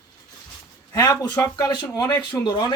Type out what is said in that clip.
হ্যাঁ আপু, সব কালেকশন অনেক সুন্দর, অনেক।